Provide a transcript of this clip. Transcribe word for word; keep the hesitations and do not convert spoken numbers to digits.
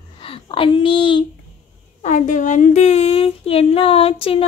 அண்ணி, அது வந்து என்ன ஆச்சுன்னா.